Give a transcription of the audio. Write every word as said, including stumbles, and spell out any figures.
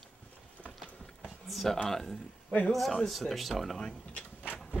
So, uh, Wait, who has this so, so they're thing? so annoying.